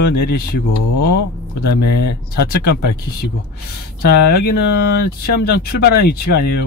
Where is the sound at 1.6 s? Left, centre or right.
Left.